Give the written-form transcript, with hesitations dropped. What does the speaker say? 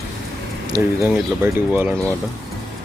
ఈ విధంగా ఇట్లా బయటకు పోవాలన్నమాట.